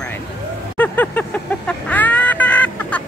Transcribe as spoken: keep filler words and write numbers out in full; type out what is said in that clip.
Ride.